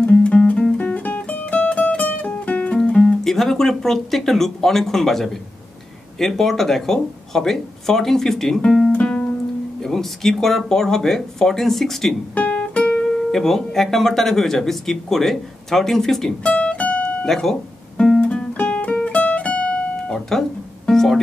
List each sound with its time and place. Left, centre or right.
0.0 s music: centre
2.8 s speech: centre
8.9 s music: centre
9.8 s speech: centre
12.4 s music: left
13.3 s speech: centre
16.5 s music: left
17.2 s speech: centre
18.2 s music: left
20.1 s music: centre